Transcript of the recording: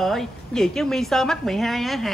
Ơi, gì chứ Mi Sơ Max 12 á.